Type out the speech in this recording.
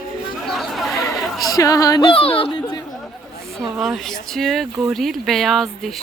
Şahanesin anneciğim. Savaşçı goril beyaz diş.